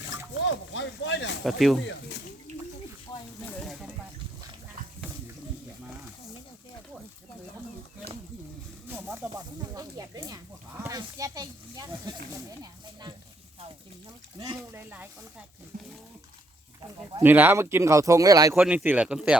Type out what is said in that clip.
ปลาซิว นี่ล่ะ มากินข้าวท่งหลายๆ คนจังซี่แหละ ก็แซ่บ